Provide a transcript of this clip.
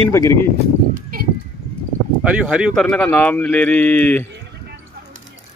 पे गिर गई। अरे हरी उतरने का नाम नहीं ले रही।